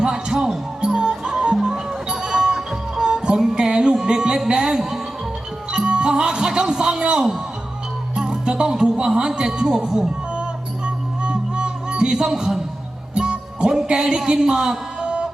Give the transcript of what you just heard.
พระเช่า คนแก่ลูกเด็กเล็กแดง ถ้าหากขัดคำสั่งเรา จะต้องถูกประหารเจ็ดชั่วโคตรที่สำคัญ คนแก่ที่กินหมาก